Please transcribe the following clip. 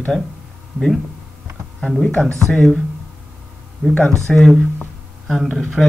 Time being, and we can save and refresh.